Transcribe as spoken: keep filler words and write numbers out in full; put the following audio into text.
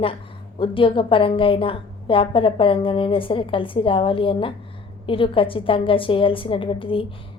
ఉద్యోగపరంగా అయినా వ్యాపార పరంగానైనా సరే కలిసి రావాలి అన్న వీరు ఖచ్చితంగా చేయాల్సినటువంటిది.